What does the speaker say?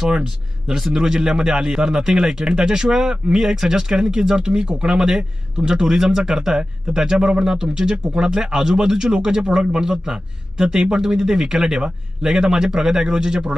Restaurants जर सिंधुदुर्ग जिल्ह्यामध्ये आली तर nothing like it. आणि त्याच्याशिवाय मी एक सजेस्ट करेन की जर तुम्ही कोकणामध्ये तुमचं टुरिझमचं करताय तर त्याच्याबरोबर ना तुमचे जे कोकणातले आजूबाजूचे लोक जे प्रोडक्ट बनवतात ना, तर ते पण तुम्ही तिथे विकायला ठेवा. लाईक आता माझे प्रगत ॲग्रोचे जे प्रोडक्ट.